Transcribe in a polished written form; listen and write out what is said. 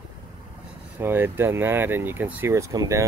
So I had done that, and you can see where it's come down.